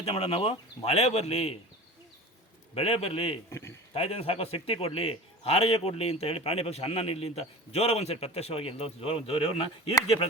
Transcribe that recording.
ಮಾಡೋಣ ನಾವು. ಮಳೆ ಬರಲಿ, ಬೆಳೆ ಬರಲಿ, ತಾಯಿ ತಂದೆ ಸಾಕೋ ಶಕ್ತಿ ಕೊಡಲಿ, ಆರೋಗ್ಯ ಕೊಡಲಿ ಅಂತ ಹೇಳಿ, ಪ್ರಾಣಿ ಪಕ್ಷಿ ಅನ್ನ ನೀಡಲಿ ಅಂತ ಜೋರಾಗಿ ಒಂದ್ಸರಿ ಪ್ರತ್ಯಕ್ಷವಾಗಿ ಎಲ್ಲ ಜೋರ ಜೋರವ್ರನ್ನ ಈ ರೀತಿಯ.